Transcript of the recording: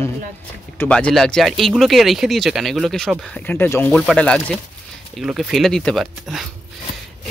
একটু বাজে লাগছে। আর এইগুলোকে রেখে দিয়েছো কেন? এগুলোকে সব এখানটা জঙ্গল পাড়া লাগছে, এগুলোকে ফেলে দিতে পারতে।